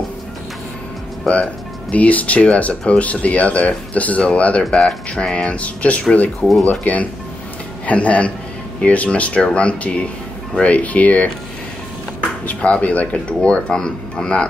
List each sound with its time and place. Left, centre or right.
1.2 s speech: left
12.4 s speech: left